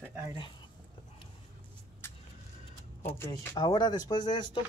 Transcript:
Aire. Ok, ahora después de esto.